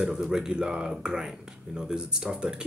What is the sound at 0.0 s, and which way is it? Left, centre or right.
Speech, centre.